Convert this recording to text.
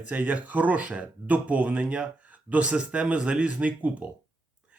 Як хороше доповнення до системи «Залізний купол».